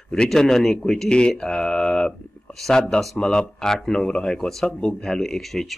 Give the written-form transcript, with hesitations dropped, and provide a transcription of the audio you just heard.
Return on equity 7.89 रहेको छ। Book value 100।